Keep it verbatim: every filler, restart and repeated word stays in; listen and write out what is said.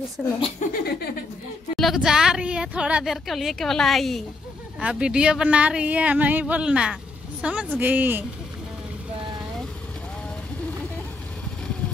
लोग जा रही है थोड़ा देर के लिए केवल आई, अब वीडियो बना रही है, हमें ही बोलना, समझ गई।